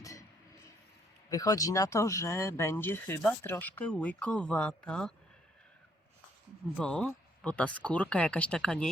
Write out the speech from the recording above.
Wychodzi na to, że będzie chyba troszkę łykowata, bo ta skórka jakaś taka nie.